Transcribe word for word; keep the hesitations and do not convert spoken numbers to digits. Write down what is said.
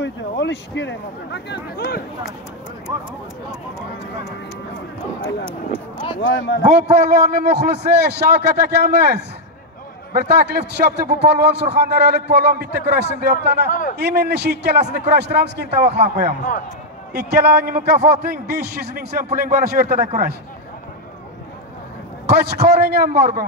Olish kerak. Bu polvonning muxlisi Shavkat akamiz. Bir taklif tushyapti, bu polvon Surxondaryolik polvon bitta kurashsin deyapti. Ana, именно shu ikkalasini kurashtiramiz, keyin tovoqlanib qo'yamiz. Ikkalaving mukofoting besh yuz ming so'm puling bor, shu o'rtada kurash. Qo'chqoring ham bor.